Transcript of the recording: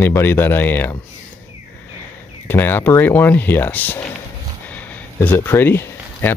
Anybody that I am. Can I operate one? Yes. Is it pretty?